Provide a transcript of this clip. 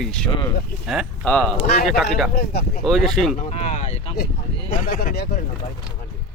হ্যাঁ। হ্যাঁ, ওই যে টাকিটা, ওই যে শিং।